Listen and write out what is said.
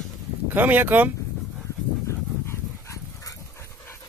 Komm her, komm.